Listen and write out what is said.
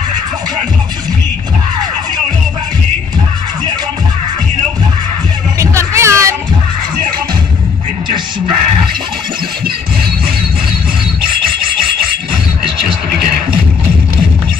Pinsan ko yan! In despair! It's just the beginning.